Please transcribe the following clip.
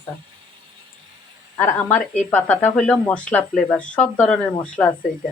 আর আমার এই পাতাটা হইলো মশলা ফ্লেভার, সব ধরনের মশলা আছে এটা।